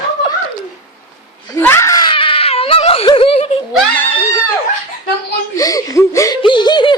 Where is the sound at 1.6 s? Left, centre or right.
Centre.